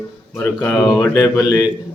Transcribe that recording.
మరి వడ్డేపల్లి.